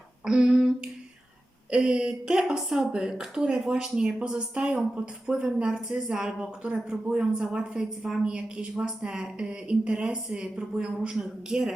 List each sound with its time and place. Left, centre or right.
0.3 s humming: centre
1.7 s a woman's voice: centre